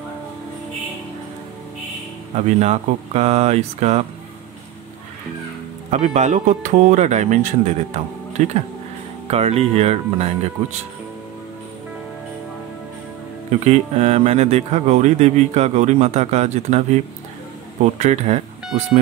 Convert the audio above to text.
अभी नाकों का इसका, अभी बालों को थोड़ा डायमेंशन दे देता हूँ, ठीक है। कर्ली हेयर बनाएंगे कुछ, क्योंकि मैंने देखा गौरी देवी का, गौरी माता का जितना भी पोर्ट्रेट है उसमें।